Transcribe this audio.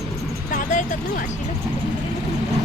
दादा येतात ना वाशीला.